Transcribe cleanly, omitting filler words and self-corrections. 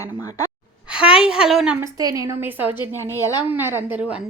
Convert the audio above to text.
అనమాట. Hi, hello, నమస్తే. నేను మీ సౌజన్యాని. ఎలా ఉన్నారు అందరూ?